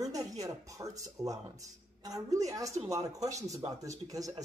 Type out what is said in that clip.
Learned that he had a parts allowance. And I really asked him a lot of questions about this because as